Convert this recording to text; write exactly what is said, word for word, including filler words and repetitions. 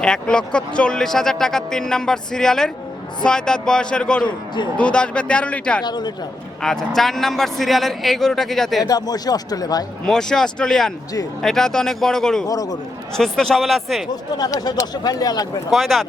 এক লক্ষ চল্লিশ হাজার টাকা তিন নাম্বার সিরিয়ালের ছয় দাঁত বয়সের গরু, দুধ আসবে তেরো লিটার। তেরো লিটার। আচ্ছা, চার নাম্বার সিরিয়ালের এই গরুটা কি জাতের? এটা মহিষী অস্ট্রেলিয়া ভাই। মহিষী অস্ট্রেলিয়ান। জি। এটা তো অনেক বড় গরু। বড় গরু। সুস্থ সবল আছে? সুস্থ না থাকলে দর্শক ভাই নেওয়া লাগবে না। কয় দাঁত?